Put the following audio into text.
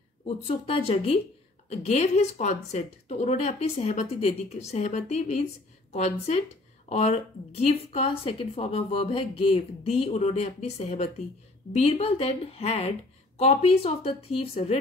उत्सुकता जगी, gave his consent, तो उन्होंने अपनी सहमति दे दी। सहमति मीन्स कॉन्सेंट और गिव का second form of verb है गेव, दी उन्होंने अपनी सहमति। Birbal then had copies of the thief's.